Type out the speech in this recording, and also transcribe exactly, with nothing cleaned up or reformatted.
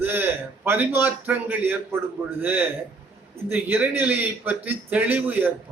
பரிமாற்றங்கள் ஏற்படும் பொழுது இந்த இறைநிலையை பற்றி தெளிவு ஏற்படும்.